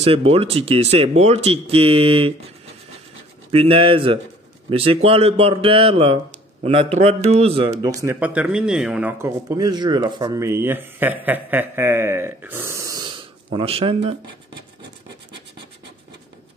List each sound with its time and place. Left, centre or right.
0.0 s speech: right